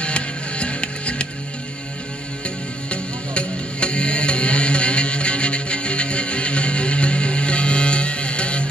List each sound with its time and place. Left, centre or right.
0.0 s music: left
2.4 s music: left